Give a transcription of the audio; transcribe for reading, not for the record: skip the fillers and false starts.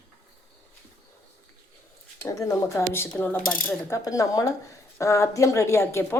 അത് നമുക്ക് ആവശ്യത്തിനുള്ള ബട്ടർ എടുക്കാം. അപ്പം നമ്മൾ ആദ്യം റെഡിയാക്കിയപ്പോൾ.